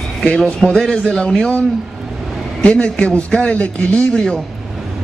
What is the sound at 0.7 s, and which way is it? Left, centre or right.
Speech, centre.